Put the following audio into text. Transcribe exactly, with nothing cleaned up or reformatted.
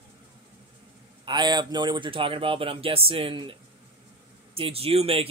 I have no idea what you're talking about, but I'm guessing, did you make